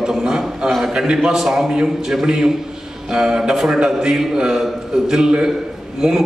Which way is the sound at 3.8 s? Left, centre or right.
Centre.